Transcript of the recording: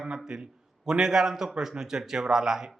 प्रकरणातील गुन्हेगारांचा प्रश्न चर्चेवर आला आहे.